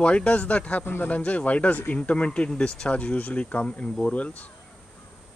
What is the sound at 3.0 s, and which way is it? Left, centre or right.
Speech, left.